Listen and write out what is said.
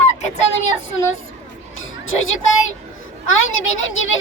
Hakkı tanımıyorsunuz? Çocuklar aynı benim gibi.